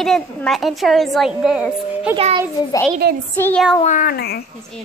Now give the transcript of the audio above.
Aiden, my intro is like this. Hey guys, it's Aiden C. Honor.